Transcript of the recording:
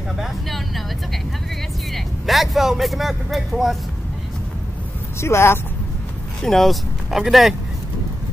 Come back? No, it's okay. Have a great rest of your day. Magfo, make America great for once. She laughed. She knows. Have a good day.